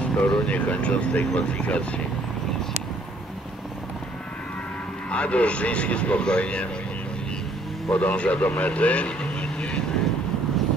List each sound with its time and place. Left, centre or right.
0.0 s speech: left
5.1 s speech: left
7.9 s speech: left